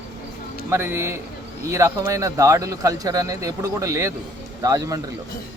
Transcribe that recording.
మరి ఈ రకమైన దాడులు కల్చర్ అనేది ఎప్పుడు కూడా లేదు రాజమండ్రిలో.